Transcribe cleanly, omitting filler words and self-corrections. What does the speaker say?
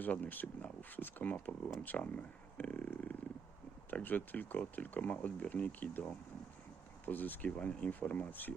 Żadnych sygnałów, wszystko ma powyłączane. Także tylko ma odbiorniki do pozyskiwania informacji.